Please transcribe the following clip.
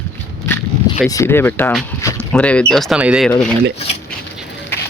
Guys, ಇದೇ ಬೆಟ್ಟ, ಅಂದರೆ ದೇವಸ್ಥಾನ ಇದೇ ಇರೋದು ಮೇಲೆ.